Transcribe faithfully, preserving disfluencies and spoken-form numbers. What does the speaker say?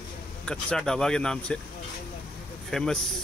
कच्चा ढाबा के नाम से फेमस।